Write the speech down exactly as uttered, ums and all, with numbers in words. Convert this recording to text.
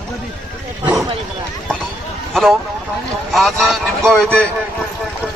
Hello, आज निमगाव येथे.